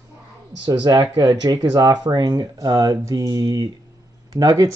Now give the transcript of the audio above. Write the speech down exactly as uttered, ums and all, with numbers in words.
So, Zach, uh, Jake is offering uh, the Nuggets.